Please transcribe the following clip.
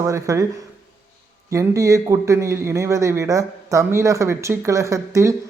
அவர்கள் NDA கூட்டணியில் இணைவதை விட தமிழக வெற்றிக் கழகத்தில்.